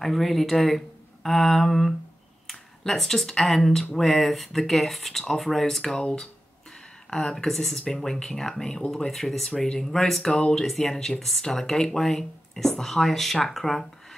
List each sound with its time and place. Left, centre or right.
0.0 s speech: centre
5.9 s speech: centre